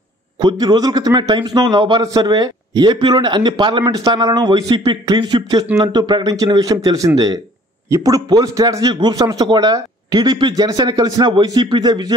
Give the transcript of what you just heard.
కొద్ది రోజుల క్రితమే times now Navabharat survey ఏపీలోని అన్ని పార్లమెంటు స్థానాలను YCP clean sweep చేస్తుందంటూ ప్రకటించిన విషయం తెలిసిందే. ఇప్పుడు pole strategy group సంస్థ కూడా టీడీపీ జనసేన కలిసిన వైసీపీదే విజయ.